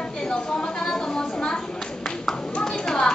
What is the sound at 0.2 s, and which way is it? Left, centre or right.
Chatter, centre.